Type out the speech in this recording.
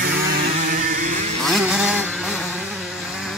(no speech)